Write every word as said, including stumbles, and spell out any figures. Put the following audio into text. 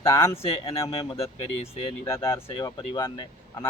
તાન છે એને અમે મદદ કરીએ છીએ, નિરાધાર છે એવા પરિવારને.